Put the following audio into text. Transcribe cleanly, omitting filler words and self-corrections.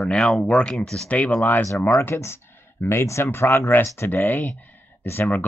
Are now working to stabilize their markets. Made some progress today. December.